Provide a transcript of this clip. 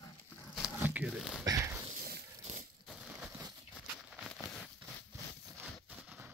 Get it.